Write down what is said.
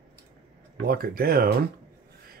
Lock it down.